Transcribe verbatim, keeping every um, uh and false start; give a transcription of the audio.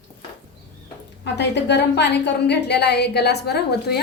आता इथं गरम पाणी करून घेतलेलं आहे एक ग्लास बरं, वतूया.